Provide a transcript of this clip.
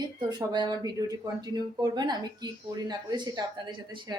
তো সবাই আমার ভিডিওটি কন্টিনিউ করবেন, আমি কি করি না করি সেটা আপনাদের সাথে শেয়ার।